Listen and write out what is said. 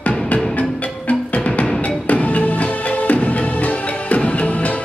(no speech)